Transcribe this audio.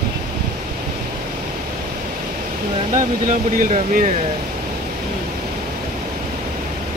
ரெண்டாவது பீச்செலாம் பிடிக்கலடா மீன்.